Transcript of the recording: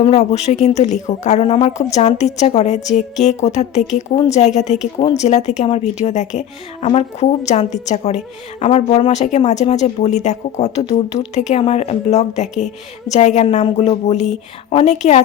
তোমরা অবশ্যই কিন্তু লিখো, কারণ আমার খুব জানতে ইচ্ছা করে যে কে কোথা থেকে, কোন জায়গা থেকে, কোন জেলা থেকে আমার ভিডিও দেখে। আমার খুব জানতে ইচ্ছা করে। আমার বরমশাইকে মাঝে মাঝে বলি, দেখো কত দূর দূর থেকে আমার ব্লগ দেখে, জায়গার নামগুলো বলি। অনেকে।